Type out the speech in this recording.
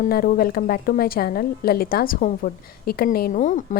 ఉన్నారు? Welcome back to my channel Lalitha's home food. ఇక్కడ నేను